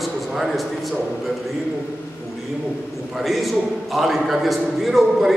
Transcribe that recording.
Zvanje sticao u Berlinu, u Rimu, u Parizu, ali kad je studirao u Parizu,